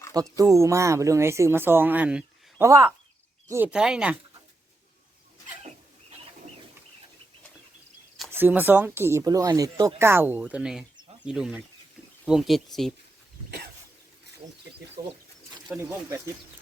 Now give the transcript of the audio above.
ปักตู้มาบ่ลุงเอ้ย ซื้อมาสองอัน ว่าพ่อ กีบเท่าไหร่นะ ซื้อมาสองกีบบ่ลุง อันนี้ตัวเก่าตัวนี้ อยู่ลุ่มมัน วง 70 วง 70 ตัวนี้วง 80